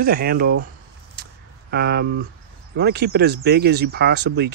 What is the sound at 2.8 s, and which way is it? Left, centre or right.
Speech, right.